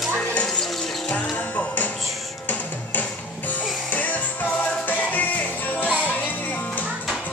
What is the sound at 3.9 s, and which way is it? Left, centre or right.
Music, left.